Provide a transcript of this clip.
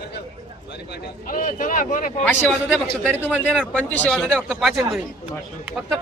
500 वाजू द्या फक्त, तरी तुम्हाला देणार. 2500 वाजू द्या फक्त, 5 मध्ये फक्त.